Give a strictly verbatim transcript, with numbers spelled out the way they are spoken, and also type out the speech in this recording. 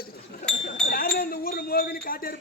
யாருமே இந்த ஊர்ல மோகினி காட்டேரி.